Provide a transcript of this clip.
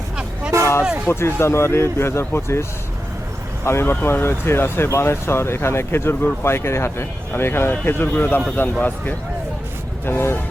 আজ 25 জানুয়ারি 2025। আমি বর্তমানে রয়েছি রাজশাহী বানেশ্বর, এখানে খেজুর গুড় পাইকারি হাটে। আমি এখানে খেজুর গুড়ের দামটা জানবো আজকে। এখানে।